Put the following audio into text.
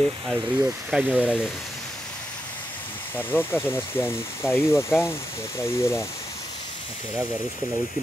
Al río Cañaveralejo. Estas rocas son las que han caído acá, que ha traído la quebrada Guarrusco en la última.